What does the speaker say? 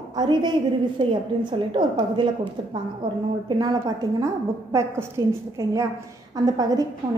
அறிவை விரிவு செய் அப்படின்னு சொல்லிட்டு ஒரு பகுதியில் கொடுத்துருப்பாங்க. ஒரு நூல் பின்னால் பார்த்தீங்கன்னா book back questions இருக்குங்களா, அந்த பகுதிக்கு போன.